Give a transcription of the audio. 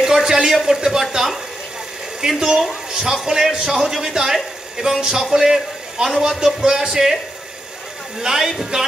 Record চালিয়ে করতে পারতাম, কিন্তু সকলের সহযোগিতায় এবং সকলের অনবদ্য প্রয়াসে লাইভ গান।